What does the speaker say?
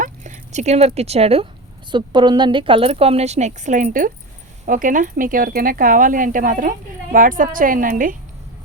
Chicken work ఇచ్చాడు. Super ఉందండి. Colour combination excellent. ఓకేనా? మీకు ఎవరికైనా కావాలి అంటే మాత్రం వాట్సాప్ చేయండి.